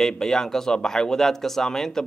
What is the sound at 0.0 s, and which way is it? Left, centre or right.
A man's voice, centre.